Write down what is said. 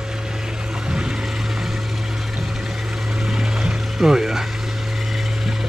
Oh yeah.